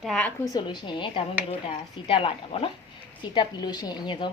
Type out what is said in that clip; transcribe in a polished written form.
ဒါအခုဆိုလို့ရှိရင်ဒါမှမဟုတ်ဒါဆီတက်လိုက်တာပေါ့နော်။ဆီတက်ပြီးလို့ရှိရင်အရင်ဆုံး။